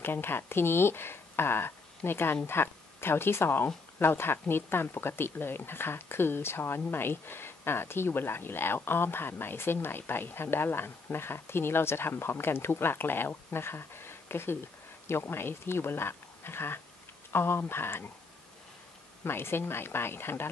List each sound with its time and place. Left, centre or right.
0.0 s speech: left
19.2 s speech: left